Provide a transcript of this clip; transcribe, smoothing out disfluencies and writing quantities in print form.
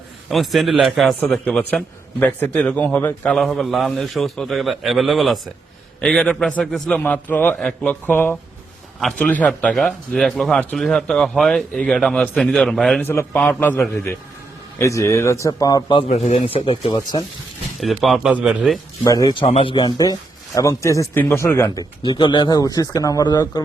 এবং সিএনডি লেখা আছে, দেখতে পাচ্ছেন। ব্যাক সাইডটা এরকম হবে, কালার হবে লাল, নীল, সবুজ পতাকা অ্যাভেলেবল আছে। এই গাড়িটার প্রাইস থাকতেছিল মাত্র 1,48,000 টাকা। যদি 1,48,000 টাকা হয়, এই গাড়িটা আমাদের কাছ থেকে নিতে পারেন। বাইরে নিয়েছিল power plus battery দিয়ে। এই যে এটা হচ্ছে power plus battery দিয়ে নিচে দেখতে পাচ্ছেন। এই যে power plus battery, battery 6 মাস গ্যারান্টি এবং চেসিস 3 বছর গ্যারান্টি। যদি কেউ লেখা থাকে, অবশ্যই স্ক্রিন নাম্বার যোগাযোগ করবেন।